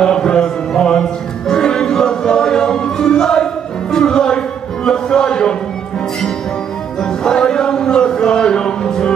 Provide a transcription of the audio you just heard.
Present hearts, drink l'chaim to life, l'chaim. L'chaim, l'chaim.